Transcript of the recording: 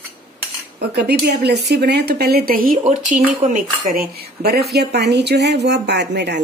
और कभी भी आप लस्सी बनाएं तो पहले दही और चीनी को मिक्स करें, बर्फ या पानी जो है वो आप बाद में डालें।